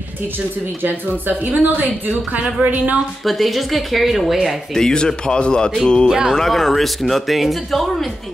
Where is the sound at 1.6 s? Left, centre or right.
Right.